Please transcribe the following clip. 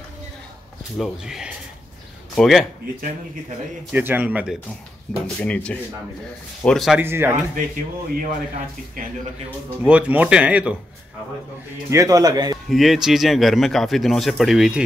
लो जी हो गया। ये चैनल की था ये चैनल मैं देता हूँ ढूंढ के नीचे। और सारी चीज़ आ गई। देखिए वो ये वाले कांच किसके हैं जो रखे वो मोटे हैं ये तो, ये तो अलग है। ये चीज़ें घर में काफ़ी दिनों से पड़ी हुई थी।